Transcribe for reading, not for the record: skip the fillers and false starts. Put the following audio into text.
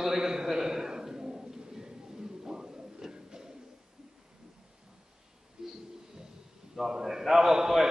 Добре, браво, то є.